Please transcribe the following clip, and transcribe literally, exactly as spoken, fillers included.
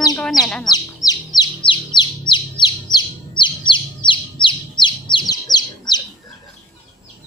Kunin, anak.